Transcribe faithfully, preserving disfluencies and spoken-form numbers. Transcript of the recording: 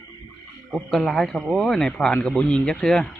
กบก็หลายครับโอ้ยนายพรานก็บ่ยิงจักเทื่อ